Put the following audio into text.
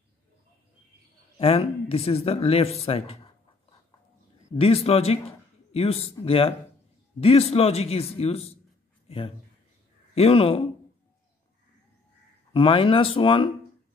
and this is the left side. This logic used there, this logic is used here. You know, minus 1.